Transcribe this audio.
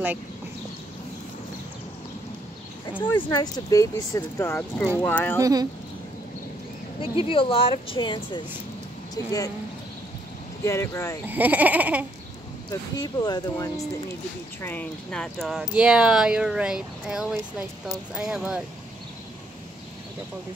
Like, It's always nice to babysit a dog for a while. They give you a lot of chances to get it right. But people are the ones that need to be trained, not dogs. Yeah, you're right. I always like dogs. I have a, what do you call this?